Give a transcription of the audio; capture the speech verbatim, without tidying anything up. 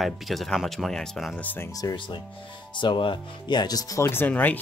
Because of how much money I spent on this thing, seriously. So, uh, yeah, it just plugs in right